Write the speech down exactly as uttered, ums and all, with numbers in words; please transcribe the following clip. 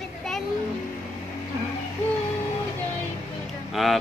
Ah.